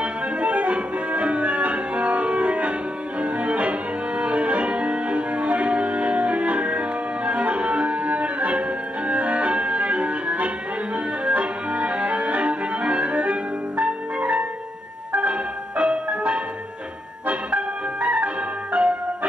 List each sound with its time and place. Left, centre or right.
0.0 s music: right
11.2 s clarinet: right
15.8 s music: right